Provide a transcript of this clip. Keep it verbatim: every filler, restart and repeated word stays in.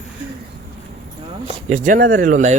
ಎಷ್ಟು ಜನ ಅದಾರ ಇಲ್ಲಿ? ಒಂದು.